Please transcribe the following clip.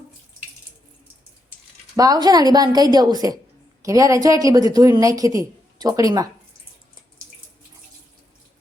બા આવશે ને, બાને કહી દેવું છે કે વ્યારે જો એટલી બધી ધોઈને નાખી હતી ચોકડીમાં.